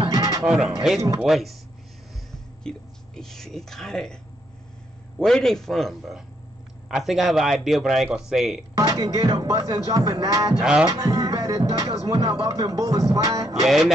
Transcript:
Hold on, his voice. He kind of. Where are they from, bro? I think I have an idea, but I ain't gonna say it. I can get a bus and drop a nine. Huh? You better duck, 'cause when I'm up and bullets flying. Yeah,